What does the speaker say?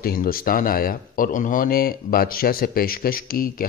हिंदुस्तान आया और उन्होंने बादशाह से पेशकश की कि।